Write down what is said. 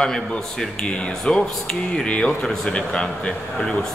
Вами был Сергей Язовский, риэлтор из Аликанте. Плюс.